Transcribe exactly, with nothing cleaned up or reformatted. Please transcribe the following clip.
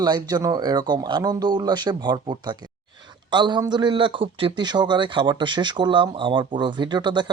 Life যেন এরকম আনন্দ উল্লাসে ভরপুর থাকে। আলহামদুলিল্লাহ, খুব তৃপ্তি সহকারে খাবারটা শেষ করলাম। আমার পুরো ভিডিওটা দেখা।